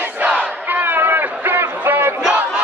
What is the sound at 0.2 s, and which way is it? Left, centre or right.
Crowd, right.